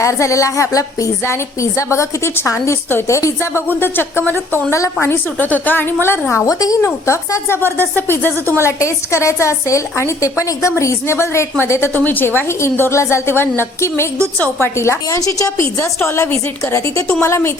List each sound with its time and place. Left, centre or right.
0.0 s a woman's voice: left
1.2 s a woman's voice: left
3.7 s a woman's voice: left
4.7 s a woman's voice: left
6.3 s speech: left
7.8 s speech: left
8.6 s a woman's voice: left
15.2 s a woman's voice: left